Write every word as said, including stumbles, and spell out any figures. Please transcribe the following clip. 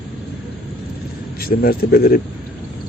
İşte mertebeleri.